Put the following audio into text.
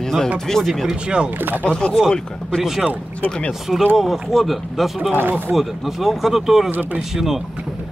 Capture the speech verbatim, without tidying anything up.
На Не знаю, двести подходе к метров. причалу. А подход, подход сколько? Причал. Сколько, сколько метров? С судового хода до судового а. хода. На судовом ходу тоже запрещено.